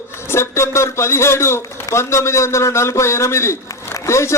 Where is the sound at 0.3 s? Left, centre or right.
Left.